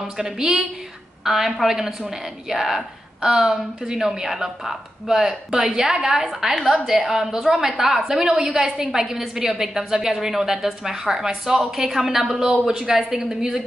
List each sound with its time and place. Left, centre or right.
0.0 s a woman's voice: centre